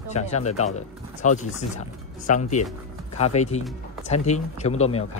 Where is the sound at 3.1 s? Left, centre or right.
Centre.